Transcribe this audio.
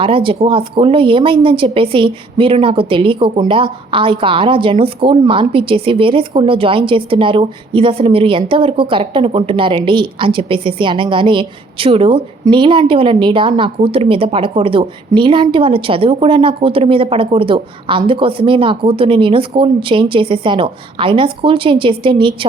ఆరాధ్యకు ఆ స్కూల్లో ఏమైందని చెప్పేసి మీరు నాకు తెలియకోకుండా ఆ యొక్క ఆరాధ్యను స్కూల్ మాన్పించేసి వేరే స్కూల్లో జాయిన్ చేస్తున్నారు. ఇది అసలు మీరు ఎంతవరకు కరెక్ట్ అనుకుంటున్నారండి అని చెప్పేసి అనగానే, చూడు, నీలాంటి వాళ్ళ నీడ నా కూతురు మీద పడకూడదు, నీలాంటి వాళ్ళ చదువు కూడా నా కూతురు మీద పడకూడదు. అందుకోసమే నా కూతుర్ని నేను స్కూల్ చేంజ్ చేసేసాను. అయినా స్కూల్ చేంజ్ చేస్తే నీకు